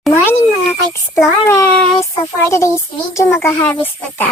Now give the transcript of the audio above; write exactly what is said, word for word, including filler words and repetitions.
Morning mga ka-explorers! So for today's video, mag-harvest po tayo.